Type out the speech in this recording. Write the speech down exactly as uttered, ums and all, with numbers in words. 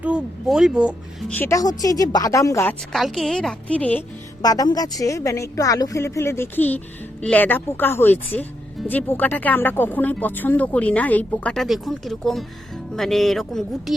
একটু বলবো, সেটা হচ্ছে যে বাদাম গাছ। কালকে রাত্রিরে বাদাম গাছে মানে একটু আলো ফেলে ফেলে দেখি লেদা পোকা হয়েছে, যে পোকাটাকে আমরা কখনোই পছন্দ করি না। এই পোকাটা দেখুন কিরকম, মানে এরকম গুটিয়ে।